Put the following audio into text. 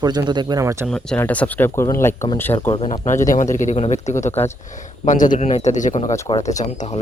পর্যন্ত দেখবেন, আমার চ্যানেলটা সাবস্ক্রাইব করবেন, like, comment, share করবেন। আপনারা যদি আমাদেরকে দিয়ে কোনো ব্যক্তিগত কাজ, বাঞ্জা দুটো ইত্যাদি যে কোনো কাজ করাতে চান, তাহলে।